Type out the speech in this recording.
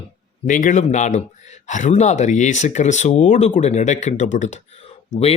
நீங்களும் நானும் அருள்நாதர் இயேசு கிறிஸ்துவோடு கூட நடக்கின்ற பொழுது.